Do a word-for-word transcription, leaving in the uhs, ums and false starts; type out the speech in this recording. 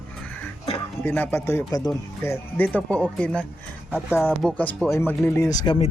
Pinapatuyo pa doon. Kaya dito po okay na. At ah, bukas po ay maglilinis kami.